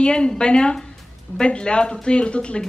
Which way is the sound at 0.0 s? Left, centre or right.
Left.